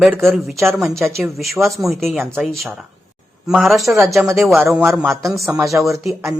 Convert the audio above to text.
आंबेडकर विचार मंचाचे विश्वास मोहिते यांचा इशारा. महाराष्ट्र राज्यामध्ये वारंवार मातंग समाजावरती अन्याय.